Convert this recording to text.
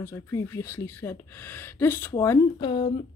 As I previously said. This one,